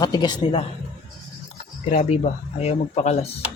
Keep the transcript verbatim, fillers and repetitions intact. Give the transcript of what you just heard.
Katigas nila. Grabe ba? Ayaw magpakalas.